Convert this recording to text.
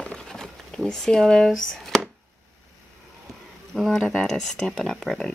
Can you see all those? A lot of that is Stampin' Up! Ribbon.